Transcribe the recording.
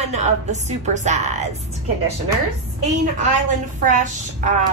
One of the supersized conditioners. Maine Island Fresh.